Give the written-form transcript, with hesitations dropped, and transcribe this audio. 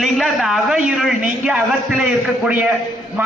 இல்லைங்களா? அந்த அக இருள் நீங்கி அகத்திலே இருக்கக்கூடிய.